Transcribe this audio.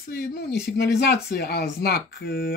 Ну, не сигнализации, а знак.